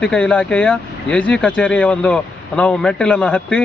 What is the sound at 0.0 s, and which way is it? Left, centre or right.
Speech, centre.